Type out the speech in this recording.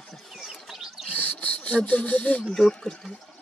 Job करते.